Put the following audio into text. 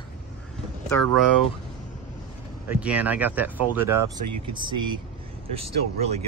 Third row. Again, I got that folded up so you can see there's still really good.